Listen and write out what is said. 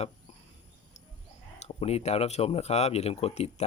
ขอบคุณที่ติดตามรับชมนะครับ อย่าลืมกดติดตาม